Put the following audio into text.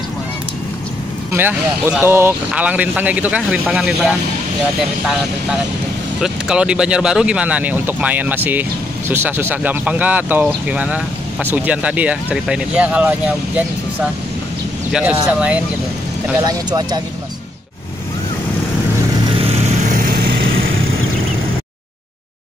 Ya, untuk alang rintang kayak gitu kah? Rintangan-rintangan. Iya, lewatin rintangan-rintangan gitu. Terus kalau di Banjarbaru gimana nih untuk main, masih susah-susah gampang kah atau gimana? Pas hujan tadi ya ceritain itu. Iya, kalau hujan susah. Hujan susah. Bisa main gitu. Kendalanya cuaca gitu, Mas.